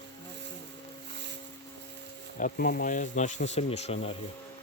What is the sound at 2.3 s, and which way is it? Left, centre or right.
Speech, left.